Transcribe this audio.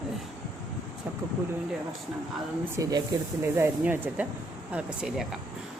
ചക്കക്കുരുവിന്റെ കഷ്ണം അതൊന്നും ശരിയാക്കി എടുത്തില്ല. ഇത് അരിഞ്ഞു വെച്ചിട്ട് അതൊക്കെ ശരിയാക്കാം.